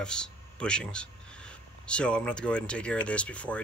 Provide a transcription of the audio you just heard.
Bushings. So I'm gonna have to go ahead and take care of this before I